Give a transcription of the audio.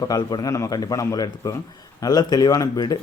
கால் பண்ணுங்கள். நம்ம கண்டிப்பாக நம்மளை எடுத்துக்கலாம். நல்ல தெளிவான பிரீடு.